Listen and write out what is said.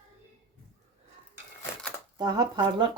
Daha parlak.